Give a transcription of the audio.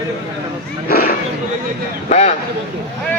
হ্যাঁ।